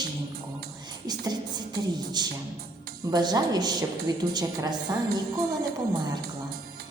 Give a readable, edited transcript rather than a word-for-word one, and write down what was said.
Жінку із 30-річчям. Бажаю, щоб квітуча краса ніколи не померкла.